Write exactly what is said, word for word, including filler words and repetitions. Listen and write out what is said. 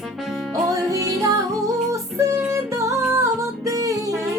Ой, гиля гуси до води.